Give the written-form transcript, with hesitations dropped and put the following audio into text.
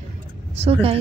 So guys.